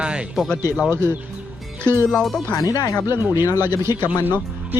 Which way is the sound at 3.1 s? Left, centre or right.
Right.